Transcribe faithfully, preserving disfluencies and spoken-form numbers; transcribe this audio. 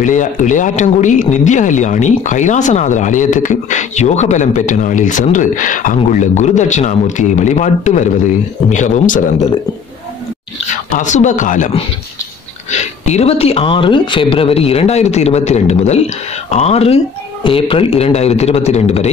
இளைய இளையாற்றங்குடி நித்ய கல்யாணி கைலாசநாதர் ஆலயத்துக்கு யோக பலம் பெற்ற நாளில் சென்று அங்குள்ள குரு தட்சிணாமூர்த்தியை வழிபாட்டு வருவது மிகவும் சிறந்தது. அசுப காலம் இருபத்தி ஆறு பிப்ரவரி இரண்டாயிரத்தி இருபத்தி ரெண்டு முதல் ஆறு ஏப்ரல் இரண்டாயிரத்தி இருபத்தி ரெண்டு வரை.